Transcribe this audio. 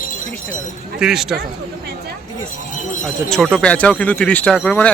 30 টাকা। আচ্ছা, ছোটো প্যাঁচাও কিন্তু 30 টাকা করে, মানে।